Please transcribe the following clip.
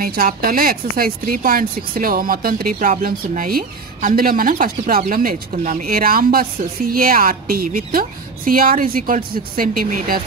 ఈ చాప్టర్లో ఎక్సర్సైజ్ 3.6లో మొత్తం 3 ప్రాబ్లమ్స్ ఉన్నాయి. అందులో మనం ఫస్ట్ ప్రాబ్లం నేర్చుకుందాం. A rhombus CART with CR is equal to 6 centimeters.